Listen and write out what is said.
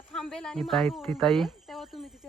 थांबेल आणि इथं आहेत ती ताई. तेव्हा तुम्ही तिथे.